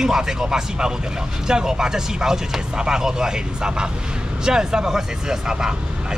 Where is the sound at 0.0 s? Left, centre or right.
Centre.